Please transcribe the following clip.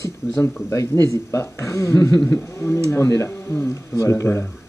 Si tu as besoin de cobayes, n'hésite pas. On est là. On est là. Voilà, Super. Voilà.